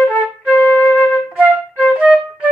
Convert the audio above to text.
(no speech)